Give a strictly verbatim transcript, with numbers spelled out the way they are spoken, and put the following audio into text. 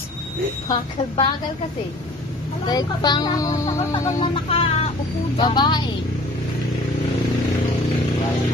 Bagal-bagal kasi. Dahil pang Tagal-tagal na nakaupo dyan. Babae.